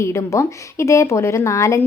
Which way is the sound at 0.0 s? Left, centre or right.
Left.